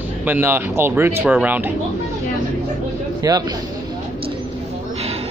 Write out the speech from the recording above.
When the old routes were around. Yeah. Yep.